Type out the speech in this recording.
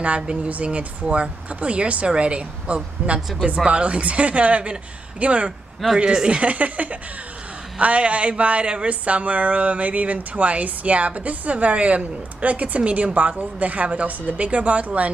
And I've been using it for a couple of years already. Well, not this bottle. I've been given for years. I buy it every summer, or maybe even twice. Yeah, but this is a very, like it's a medium bottle. They have it also the bigger bottle, and